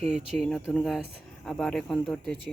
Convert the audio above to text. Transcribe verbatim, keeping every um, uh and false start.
খেয়েছি, নতুন গাছ আবার এখন ধরতেছি।